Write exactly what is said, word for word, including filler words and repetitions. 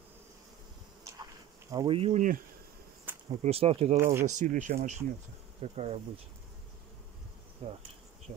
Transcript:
А в июне, вот представьте, тогда уже силища начнется какая быть. Так, сейчас.